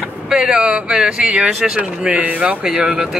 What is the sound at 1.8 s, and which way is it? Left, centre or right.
Speech, right.